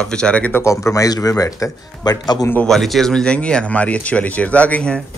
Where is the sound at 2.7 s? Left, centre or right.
Centre.